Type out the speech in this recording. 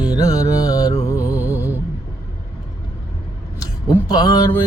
ராரோ. உம் பார்வை.